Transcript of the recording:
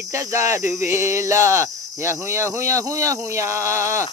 हजार वेला, Yahoo Yahoo Yahoo Yahoo या।